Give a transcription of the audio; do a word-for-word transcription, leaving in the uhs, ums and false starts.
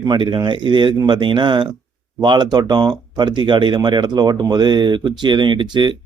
மாட்டியிருக்காங்க. இது எதுக்குன்னு பார்த்தீங்கன்னா, வாழைத்தோட்டம், பருத்தி காடு இது மாதிரி இடத்துல ஓட்டும்போது குச்சி எதுவும் இடித்து.